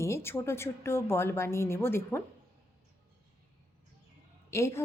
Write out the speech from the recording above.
ছোট ছোট্ট বল বানিয়ে নেব। দেখুন, এইভাবে।